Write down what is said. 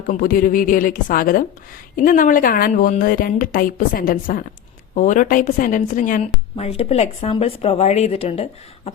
പുതിയൊരു വീഡിയോയിലേക്ക് സ്വാഗതം. ഇന്ന് നമ്മൾ കാണാൻ പോകുന്നത് രണ്ട് ടൈപ്പ് സെൻറ്റൻസ് ആണ്. ഓരോ ടൈപ്പ് സെൻറ്റൻസിനും ഞാൻ multiple examples provide ചെയ്തിട്ടുണ്ട്.